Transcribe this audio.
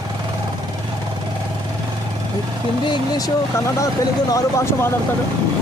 Hindi, English, Kannada, Telugu 4 భాషలు మాట్లాడతాడు.